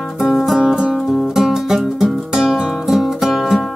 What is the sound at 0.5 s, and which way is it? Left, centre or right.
Music, centre.